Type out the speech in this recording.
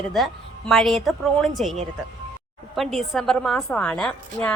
മഴയത്ത് പ്രൂണും ചെയ്യരുത്. ഇപ്പം ഡിസംബർ മാസമാണ്. ഞാൻ.